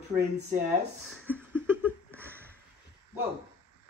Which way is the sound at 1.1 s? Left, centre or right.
Centre.